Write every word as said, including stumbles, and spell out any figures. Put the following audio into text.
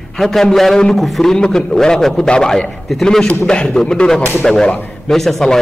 Halkaa miyaano ninku furin marka waraaqda ku daabacaya, deetna meeshuu ku dhex rido, ma dhowna ku daboola meeshaasaa loo.